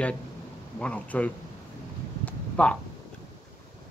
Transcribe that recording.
Had one or two, but.